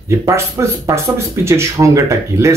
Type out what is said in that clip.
যে parts of স্পিচের সংজ্ঞাটা কি?